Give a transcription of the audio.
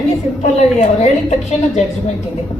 ಹಂಗೆ ಸಿಂಪಲ್ ಆಗಿ ಅವ್ರು ಹೇಳಿದ ತಕ್ಷಣ ಜಡ್ಜ್ಮೆಂಟ್ ಇದೆ.